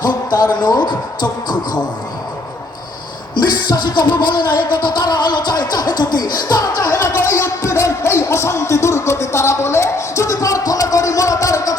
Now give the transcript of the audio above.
হোক তার নখ চক্ষু ক্ষয়। বিশ্বাসী কভু বলে না এ কথা, তারা আলো চায় চাহে জ্যোতি, তারা চাহে না গো এই উৎপীড়ন, এই অশান্তি দুর্গতি। তারা বলে যদি প্রার্থনা করি মোরা তার কাছে।